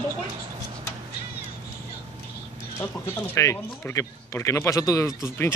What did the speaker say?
¿Sabes por qué te lo estoy lavando? Hey, porque no pasó tus pinches.